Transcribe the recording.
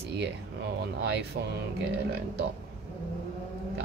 嘅，我揾 iPhone 嘅量度。